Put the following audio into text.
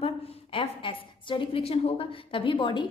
पर FS static friction होगा, तभी बॉडी।